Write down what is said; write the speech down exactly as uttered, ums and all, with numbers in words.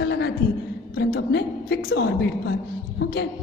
लगाती है, परंतु अपने फिक्स ऑर्बिट पर। ओके।